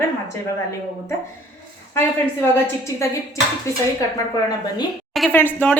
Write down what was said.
ಮಜ್ಜೆ ಇವಾಗ ಅಲ್ಲಿಗೆ ಹೋಗುತ್ತೆ. ಹಾಗೆ ಫ್ರೆಂಡ್ಸ್, ಇವಾಗ ಚಿಕ್ಕ ಚಿಕ್ಕದಾಗಿ ಚಿಕ್ಕ ಚಿಕ್ಕ ಪೀಸಾಗಿ ಕಟ್ ಮಾಡ್ಕೊಳ್ಳೋಣ ಬನ್ನಿ. ಹಾಗೆ ಫ್ರೆಂಡ್ಸ್ ನೋಡಿ.